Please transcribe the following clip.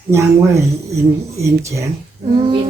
ย่างไว้อินแข็ง อิน